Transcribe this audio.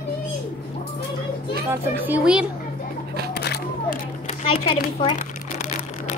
Want some seaweed? I tried it before.